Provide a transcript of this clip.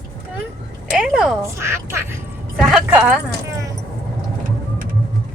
ಹೇಳು. ಸಾಕಾ?